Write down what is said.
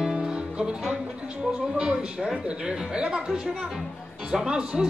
Komutan müthiş bozuldu bu işe dedi. Hele bakın şuna. Zamansız.